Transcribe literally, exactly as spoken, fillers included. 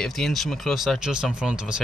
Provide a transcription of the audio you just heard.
Of the instrument cluster just in front of us.